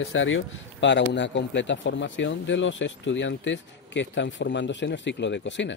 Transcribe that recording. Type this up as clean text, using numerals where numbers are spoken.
Necesario para una completa formación de los estudiantes que están formándose en el ciclo de cocina.